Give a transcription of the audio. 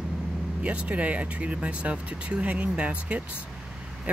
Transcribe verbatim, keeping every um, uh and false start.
Yesterday, I treated myself to two hanging baskets.